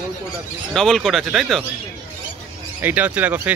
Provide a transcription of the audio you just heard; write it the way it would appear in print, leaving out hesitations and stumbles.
Double coat আছে, তাই তো? এইটা হচ্ছে দেখো।